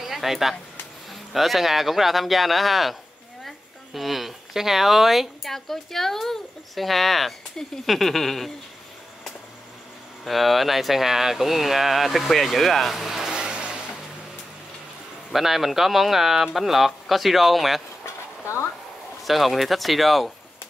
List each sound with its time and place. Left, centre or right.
0.0 s a woman's voice: centre
10.2 s a woman's voice: centre
13.3 s vehicle: centre
15.3 s a woman's voice: centre
18.0 s a sound: left
19.2 s a woman's voice: centre